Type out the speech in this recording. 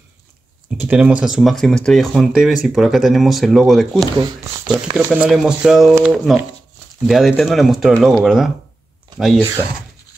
Aquí tenemos a su máxima estrella Juan Tevez y por acá tenemos el logo de Cusco. Por aquí creo que no le he mostrado, no, de ADT no le he mostrado el logo, ¿verdad? Ahí está.